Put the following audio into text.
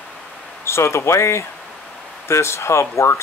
So the way this hub works